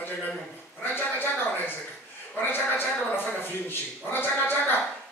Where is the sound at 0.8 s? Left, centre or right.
Left.